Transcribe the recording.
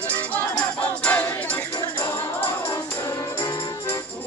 En avant.